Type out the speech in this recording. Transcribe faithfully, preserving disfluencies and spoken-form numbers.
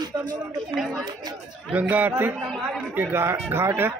गंगा आरती ये घाट है।